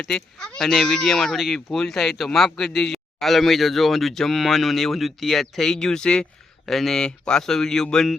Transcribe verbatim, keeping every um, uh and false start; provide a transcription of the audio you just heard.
અને વિડીયોમાં થોડીક ભૂલ થાય તો માફ કરી દેજો. હાલો મિત્રો, જો હજુ જમવાનું ને એવું બધું તૈયાર થઈ ગયું છે અને પાછો વિડીયો બંધ.